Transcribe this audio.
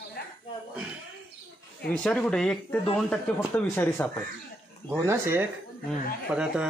विषारी कुठे? 1 ते 2% फक्त विषारी साप आहे. घोणस एक, परत.